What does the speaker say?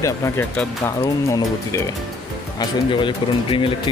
আপনাকে একটা দারুণ অনুভূতি দেবে। আসুন, যোগাযোগ করুন ড্রিম ইলেকট্রিক।